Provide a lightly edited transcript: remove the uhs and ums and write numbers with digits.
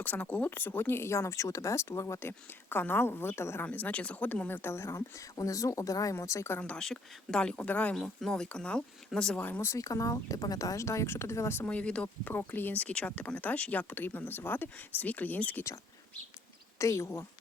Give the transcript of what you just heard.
Оксана Когут. Сьогодні я навчу тебе створювати канал в Телеграмі. Значить, заходимо ми в Телеграм, унизу обираємо цей карандашик, далі обираємо новий канал, називаємо свій канал. Ти пам'ятаєш, да, якщо ти дивилася моє відео про клієнтський чат, ти пам'ятаєш, як потрібно називати свій клієнтський чат. Ти його